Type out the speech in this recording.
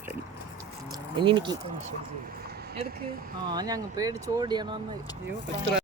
ഇനി എനിക്ക് എടുക്ക്. ആ, ഞങ്ങൾ പേടിച്ച് ഓടിയാണ് വന്നത്. അയ്യോ.